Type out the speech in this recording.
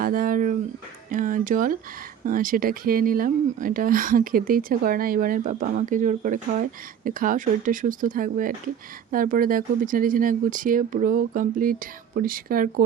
আদার জল, সেটা খেয়ে নিলাম। এটা খেতে ইচ্ছা করে না, এবারের পাপা আমাকে জোর করে খাওয়ায়, খাওয়া শরীরটা সুস্থ থাকবে আর কি। তারপরে দেখো বিছানা টিছানা গুছিয়ে পুরো কমপ্লিট পরিষ্কার।